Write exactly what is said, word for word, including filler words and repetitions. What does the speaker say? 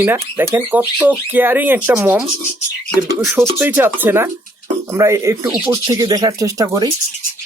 না। দেখেন কত কেয়ারিং একটা মম, যে সত্যিই চাচ্ছে না। আমরা একটু উপর থেকে দেখার চেষ্টা করি।